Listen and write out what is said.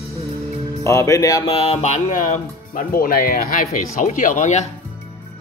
Ở bên em bán bộ này 2,6 triệu các bác nhá.